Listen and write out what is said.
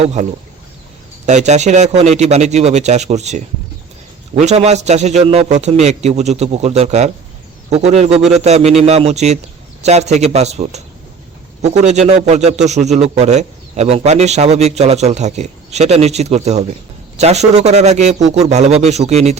ভালো। তাই চাষিরা এখন এটি বাণিজ্যিকভাবে চাষ করছে। গুলশা মাছ চাষের জন্য প্রথমে একটি উপযুক্ত পুকুর দরকার। পুকুরের গভীরতা মিনিমাম উচিত 4 থেকে 5 ফুট। পুকুরে যেন পর্যাপ্ত সূর্যালোক পড়ে এবং পানির স্বাভাবিক চলাচল থাকে, সেটা নিশ্চিত করতে হবে। চাষ শুরু করার আগে পুকুর ভালোভাবে শুকিয়ে নিতে।